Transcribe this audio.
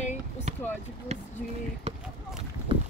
Os códigos de.